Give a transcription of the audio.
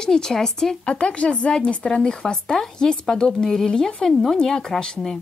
Нижней части, а также с задней стороны хвоста есть подобные рельефы, но не окрашенные.